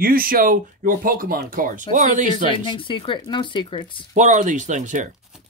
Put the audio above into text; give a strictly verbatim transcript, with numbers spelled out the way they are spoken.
You show your Pokemon cards. What are these Let's see if there's things? anything secret. No secrets. What are these things here?